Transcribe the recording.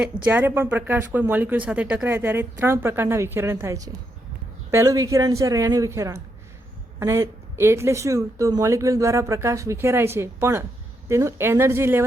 જ્યારે પણ પ્રકાશ કોઈ મોલિક્યુલ સાથે ટકરાય ત્યારે ત્રણ પ્રકારના વિખેરણ થાય છે. પહેલું વિખેરણ છે રેની વિખેરણ. અને એટલે શું? તો મોલિક્યુલ દ્વારા પ્રકાશ વિખેરાય છે, પણ તેનું એનર્જી લેવલ.